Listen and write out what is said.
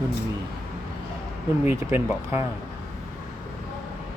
รุ่น V รุ่น V จะเป็นเบาะผ้า